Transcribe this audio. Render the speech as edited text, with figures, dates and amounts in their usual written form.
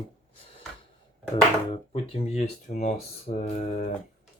Потім є у нас.